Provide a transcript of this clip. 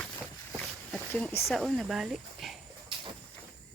At yung isa, oh, nabali.